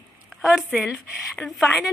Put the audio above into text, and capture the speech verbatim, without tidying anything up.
herself and finally.